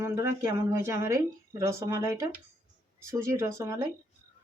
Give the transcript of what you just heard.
বন্ধুরা, কেমন হয়েছে আমার এই রসমালাইটা, সুজির রসমালাই।